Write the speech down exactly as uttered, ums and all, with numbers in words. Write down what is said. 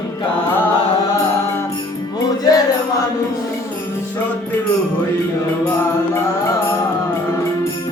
কালা, বুঝের মানুষ শত্রু হইল বালা।